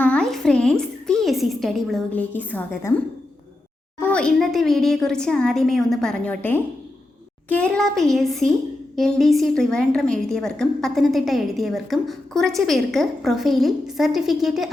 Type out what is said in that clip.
Hi friends, PSC study വ്ലോഗിലേക്ക് സ്വാഗതം. അപ്പോൾ ഇന്നത്തെ വീഡിയോയെക്കുറിച്ച് ആദ്യമേ ഒന്ന് പറഞ്ഞോട്ടെ. Kerala PSC LDC Trivandrum എഴുതിയവർക്കും Pathanamthitta എഴുതിയവർക്കും കുറച്ച് പേർക്ക് പ്രൊഫൈലിൽ സർട്ടിഫിക്കറ്റ്.